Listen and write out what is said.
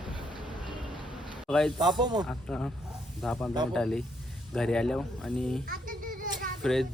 आता 10-15 मिनिटं आली घरी आल्यावर आणि फ्रेश.